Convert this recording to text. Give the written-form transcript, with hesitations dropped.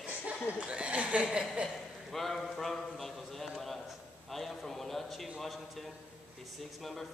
Where I'm From by Jose Almaraz. I am from Wenatchee, Washington, a six-member